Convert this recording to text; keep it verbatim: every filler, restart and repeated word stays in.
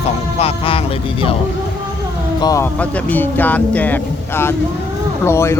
สองฝากข้างเลยทีเดียว ก็ก็จะมีการแจกการ โปรย